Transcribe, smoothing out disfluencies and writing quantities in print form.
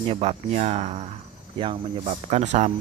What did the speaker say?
Penyebabnya yang menyebabkan.